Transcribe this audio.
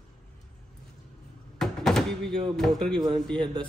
इसकी भी जो मोटर की वारंटी है 10।